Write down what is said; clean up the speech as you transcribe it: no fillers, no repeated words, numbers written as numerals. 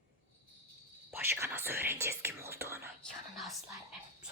Başka nasıl öğreneceğiz kim olduğunu? Yanına asla annem.